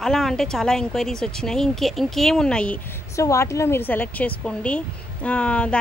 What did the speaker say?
అంటే చాలా ఎంక్వైరీస్ వచ్చినాయి. ఇంకేమున్నాయి, సో వాటిలో మీరు సెలెక్ట్ చేసుకోండి.